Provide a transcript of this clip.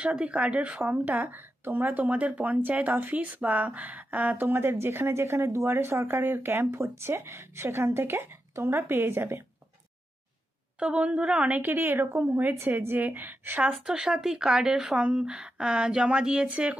সাথী কার্ডের ফর্মটা তোমরা তোমাদের পঞ্চায়েত অফিস বা তোমাদের যেখানে যেখানে দুয়ারে সরকারের ক্যাম্প হচ্ছে সেখান থেকে তোমরা পেয়ে যাবে। তো বন্ধুরা, অনেকেরই এরকম হয়েছে যে স্বাস্থ্যসাথী কার্ডের ফর্ম জমা দিয়েছে।